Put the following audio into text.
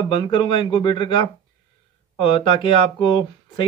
बंद करूँगा इंक्यूबेटर का, और ताकि आपको सही।